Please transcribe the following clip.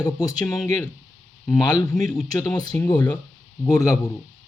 দেখো, পশ্চিমবঙ্গের মালভূমির উচ্চতম শৃঙ্গ হলো গোর্গাবুরু।